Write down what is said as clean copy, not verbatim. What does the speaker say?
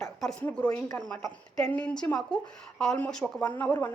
Personal growing అనమాట. 10 నుంచి మాకు ఆల్మోస్ట్ ఒక 1 అవర్ 1.